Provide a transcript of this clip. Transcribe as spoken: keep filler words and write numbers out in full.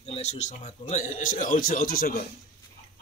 यसलाई यसरी समात्नु ल, यसो हौसी हौसी गर।